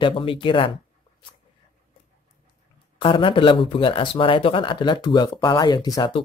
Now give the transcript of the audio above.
pemikiran. Karena dalam hubungan asmara itu kan adalah dua kepala yang disatukan.